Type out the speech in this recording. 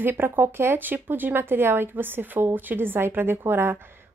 Para qualquer tipo de material aí que você for utilizar aí para decorar.